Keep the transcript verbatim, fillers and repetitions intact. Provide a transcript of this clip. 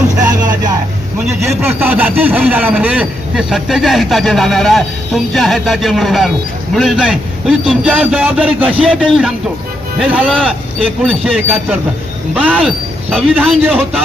सह्या करायच्या आहे. म्हणजे जे प्रस्ताव जातील संविधानामध्ये ते सत्तेच्या हिताचे जाणार आहे, तुमच्या हिताचे मिळणार मुळीच नाही. म्हणजे तुमच्यावर जबाबदारी कशी आहे ते मी सांगतो. हे झालं एकोणीसशे एकाहत्तरचं. मग संविधान जे होतं.